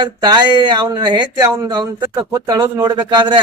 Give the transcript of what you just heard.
ತಾಯಿ ಅವನ ಹೆಂಡತಿ ಅವನ್ ತಕ್ಕ ಕೂತ್ ಅಳೋದು ನೋಡ್ಬೇಕಾದ್ರೆ.